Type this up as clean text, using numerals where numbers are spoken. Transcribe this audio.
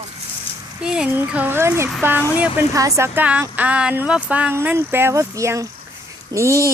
ที่เห็นเขาเอิ้นเห็ดฟางเรียกเป็นภาษากลางอ่านว่าฟางนั่นแปลว่าเฟียง นี่